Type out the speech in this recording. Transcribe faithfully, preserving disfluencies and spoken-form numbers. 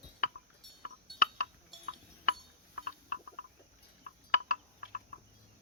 (no speech)